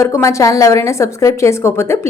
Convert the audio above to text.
వరకు మా ఛానల్ ఎవరైనా సబ్స్క్రైబ్ చేసుకోకపోతే.